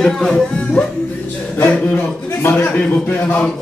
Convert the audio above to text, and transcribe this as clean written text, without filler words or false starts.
De kop. Heel erop, maar ik leef op.